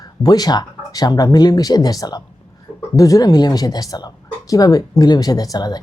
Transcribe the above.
বৈশা সে আমরা মিলেমিশে দেশ চালাবো, দুজনে মিলেমিশে দেশ চালাবো। কীভাবে মিলেমিশে দেশ চালা যায়?